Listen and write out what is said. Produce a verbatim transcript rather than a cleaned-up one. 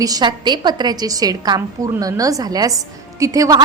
भविष्यात ते पत्र्याचे शेड काम पूर्ण न झाल्यास तिथे वाहतूक.